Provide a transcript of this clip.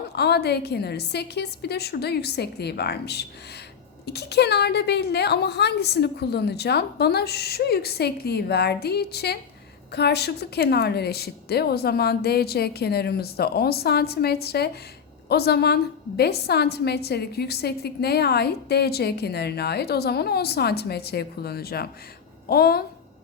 AD kenarı 8, bir de şurada yüksekliği vermiş. İki kenarda belli ama hangisini kullanacağım? Bana şu yüksekliği verdiği için karşılıklı kenarlar eşitti. O zaman DC kenarımız da 10 santimetre. O zaman 5 santimetrelik yükseklik neye ait? DC kenarına ait. O zaman 10 santimetreyi kullanacağım. 10.